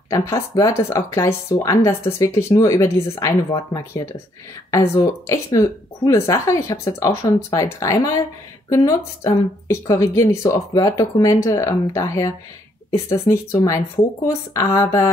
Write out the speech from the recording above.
Dann passt Word das auch gleich so an, dass das wirklich nur über dieses eine Wort markiert ist. Also echt eine coole Sache. Ich habe es jetzt auch schon zwei, dreimal genutzt. Ich korrigiere nicht so oft Word-Dokumente, daher ist das nicht so mein Fokus, aber